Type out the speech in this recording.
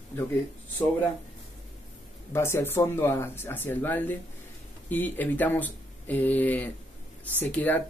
Lo que sobra va hacia el fondo, hacia el balde, y evitamos sequedad.